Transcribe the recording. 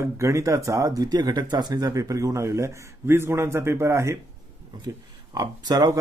गणिताचा द्वितीय घटक चाचणीचा पेपर घेऊन आलेलो आहे. 20 गुणांचा पेपर आहे. ओके, सराव.